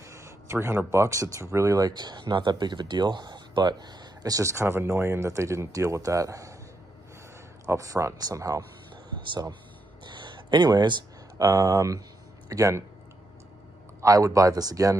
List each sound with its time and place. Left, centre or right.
0.0 s speech: right
2.0 s speech: right
7.6 s speech: right
9.3 s speech: right
10.0 s a sound: right
11.3 s speech: right
14.0 s speech: right